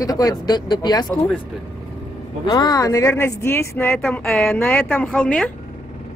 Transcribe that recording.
Что такое до песку? Od wyspy. Bo wyspa А, наверное, здесь, на этом холме?